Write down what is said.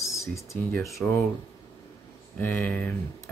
16 years old. And